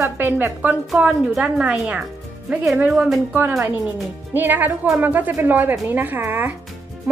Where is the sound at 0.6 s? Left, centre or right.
Centre.